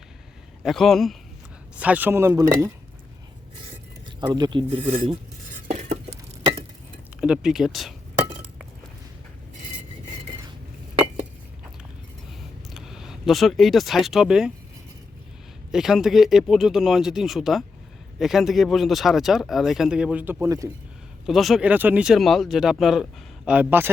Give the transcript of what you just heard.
এখন সাইজ সম্বন্ধে আমি বলে দিই, আরও দু একটা ইট বের করে দিই। এটা পিকেট। দর্শক, এইটা সাইজটা হবে এখান থেকে এ পর্যন্ত 9 ইঞ্চি 3 সুতা, এখান থেকে এ পর্যন্ত 4.5, আর এখান থেকে এ পর্যন্ত 2.75। তো দর্শক, এটা হচ্ছে নিচের মাল, যেটা আপনার বাছাই।